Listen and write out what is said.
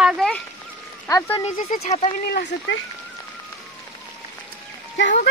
आ गए, अब तो नीचे से छाता भी नहीं ला सकते। क्या होगा?